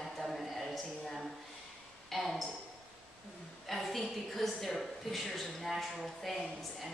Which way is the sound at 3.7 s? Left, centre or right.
Centre.